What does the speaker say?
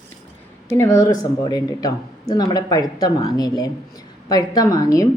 പിന്നെ വേറൊരു സംഭവം കൂടെ ഉണ്ട് കേട്ടോ. ഇത് നമ്മുടെ പഴുത്ത മാങ്ങയില്ലേ, പഴുത്ത മാങ്ങയും.